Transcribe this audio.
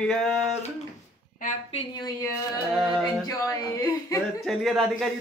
Year. Happy new year, enjoy. चलिए राधिका जी।